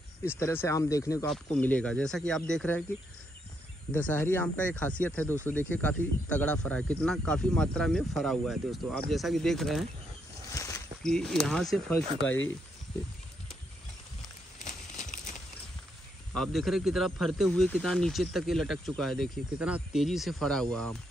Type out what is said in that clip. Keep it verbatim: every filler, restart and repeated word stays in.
इस तरह से आम देखने को आपको मिलेगा। जैसा कि आप देख रहे हैं कि दशहरी आम का एक खासियत है दोस्तों, देखिए काफ़ी तगड़ा फरा है, कितना काफ़ी मात्रा में फरा हुआ है दोस्तों। आप जैसा कि देख रहे हैं कि यहाँ से फल चुका है, आप देख रहे हैं कितना फरते हुए कितना नीचे तक ये लटक चुका है। देखिए कितना तेज़ी से फरा हुआ आम।